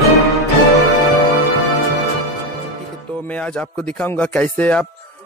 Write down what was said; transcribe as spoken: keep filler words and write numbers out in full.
ठीक है, तो मैं आज आपको दिखाऊंगा कैसे आप।